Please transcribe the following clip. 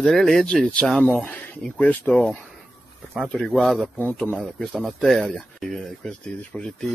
Delle leggi, diciamo, in questo, per quanto riguarda appunto questa materia, questi dispositivi.